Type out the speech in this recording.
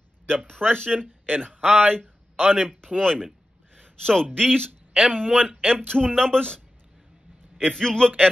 Depression and high unemployment. So these M1, M2 numbers, if you look at